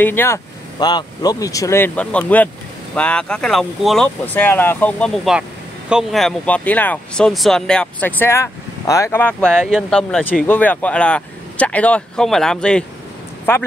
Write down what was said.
Nhá. Vâng, lốp Michelin vẫn còn nguyên. Và các cái lòng cua lốp của xe là không có mục vọt, không hề mục vọt tí nào, sơn sườn đẹp, sạch sẽ. Đấy, các bác về yên tâm là chỉ có việc gọi là chạy thôi, không phải làm gì. Pháp.